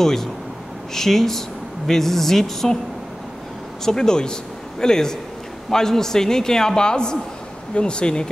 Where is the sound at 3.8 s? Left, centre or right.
Centre.